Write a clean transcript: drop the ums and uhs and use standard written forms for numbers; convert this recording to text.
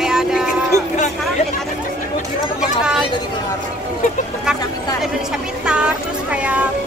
Kayak ada sekarang ada kartu Indonesia Pintar, terus kayak.